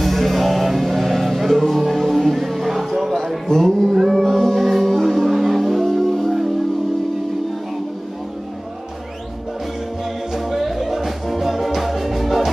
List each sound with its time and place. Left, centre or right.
0.0 s music: centre
10.3 s music: centre